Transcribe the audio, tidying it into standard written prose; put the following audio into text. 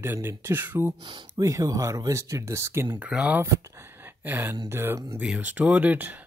Redundant tissue. We have harvested the skin graft and we have stored it.